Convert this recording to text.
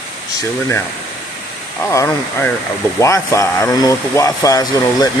Chilling out. Oh, the Wi-Fi. I don't know if the Wi-Fi is going to let me.